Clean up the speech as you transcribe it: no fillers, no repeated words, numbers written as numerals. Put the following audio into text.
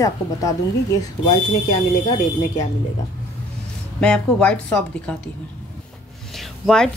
आपको बता दूंगी कि वाइट में क्या मिलेगा, रेड में क्या मिलेगा। मैं आपको वाइट सॉफ्ट दिखाती हूँ। वाइट।